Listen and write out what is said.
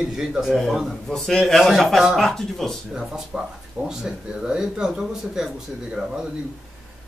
Jeito da sanfona. Ela já faz parte de você. Já faz parte, com certeza. Aí ele perguntou: você tem algum CD gravado? Eu digo,